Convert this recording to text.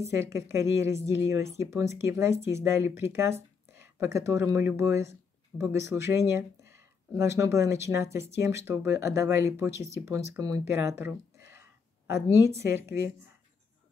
Церковь Кореи разделилась. Японские власти издали приказ, по которому любое богослужение должно было начинаться с тем, чтобы отдавали почесть японскому императору. Одни церкви